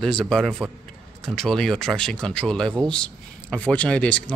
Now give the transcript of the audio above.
There's a button for controlling your traction control levels. Unfortunately, there's